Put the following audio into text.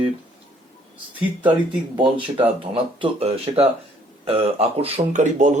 স্থির তাড়িতিক বল সেটা ধনাত্মক, সেটা আকর্ষণকারী বল।